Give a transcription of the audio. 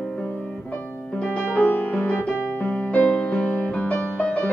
(no speech)